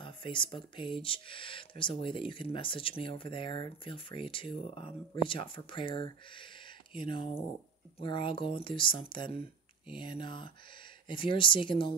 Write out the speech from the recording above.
Facebook page. There's a way that you can message me over there, and feel free to reach out for prayer. You know, we're all going through something, and if you're seeking the